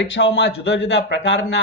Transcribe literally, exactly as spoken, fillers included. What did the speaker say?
પરીક્ષાઓમાં જુદા જુદા પ્રકારના.